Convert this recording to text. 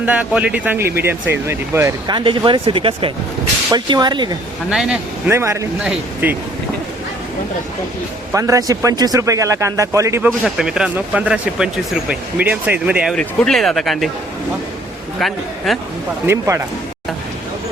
कांदा क्वालिटी चांगली, medium size मध्ये. बरं, कांद्याची परिस्थिती कसं काय? पलटी मारली का? नाही नाही. नाही मारली? नाही. ठीक. 1525 रुपये गेला कांदा. क्वालिटी बघू शकता मित्रांनो, 1525 रुपये, मीडियम साईज मध्ये ॲव्हरेज. कुठले दादा कांदे? कांदे हां, निमपाडा.